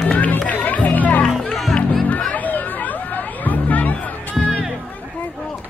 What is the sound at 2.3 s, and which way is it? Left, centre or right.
Chatter, left.